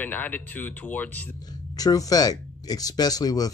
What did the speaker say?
An attitude towards True fact, especially with